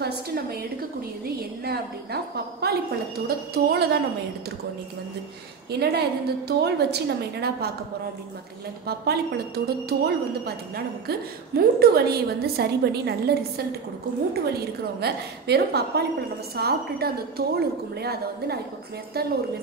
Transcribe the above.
First நம்ம எடுக்கக்கூடியது என்ன அப்படின்னா பப்பாளி பழத்தோட தோலை தான் நம்ம எடுத்திருக்கோம் இன்றைக்கி வந்து. என்னடா இது, இந்த தோல் வச்சு நம்ம என்னடா பார்க்க போகிறோம் அப்படின்னு பார்க்குறீங்களா? இந்த பப்பாளி பழத்தோட தோல் வந்து பார்த்திங்கன்னா நமக்கு மூட்டு வலியை வந்து சரி பண்ணி நல்ல ரிசல்ட் கொடுக்கும். மூட்டு வலி இருக்கிறவங்க வெறும் பப்பாளி பழம் நம்ம சாப்பிட்டுட்டு அந்த தோல் இருக்கும் இல்லையா, அதை வந்து நான் இப்போ மெத்தடில் ஒரு